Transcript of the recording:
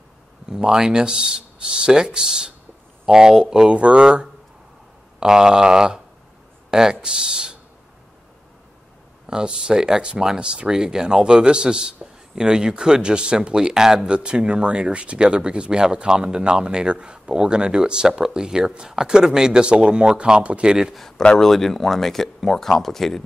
minus 6 all over x, let's say x minus 3 again. Although this is, you know, you could just simply add the two numerators together because we have a common denominator, but we're going to do it separately here. I could have made this a little more complicated, but I really didn't want to make it more complicated.